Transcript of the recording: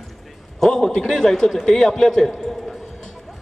हो हो, तिकडे जायचंच आहे, तेही आपल्याच आहेत.